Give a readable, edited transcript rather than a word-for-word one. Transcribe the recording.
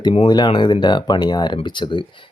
3-ലാണ് ഇതിന്റെ പണി ആരംഭിച്ചത്.